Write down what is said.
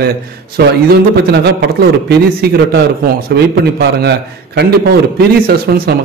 So இது வந்து பார்த்தீங்கன்னாக்கா படத்தில் ஒரு பெரிய சீக்ரெட்டாக இருக்கும். ஸோ வெயிட் பண்ணி பாருங்க, கண்டிப்பாக ஒரு பெரிய சஸ்பென்ஸ் நம்ம.